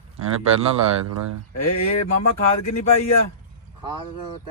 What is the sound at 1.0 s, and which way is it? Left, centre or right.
Speech, right.